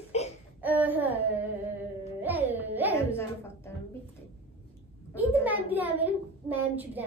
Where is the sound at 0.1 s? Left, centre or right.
Left.